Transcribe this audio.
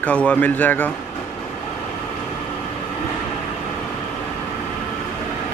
लिखा हुआ मिल जाएगा।